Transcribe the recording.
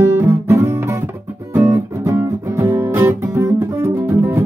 (no speech)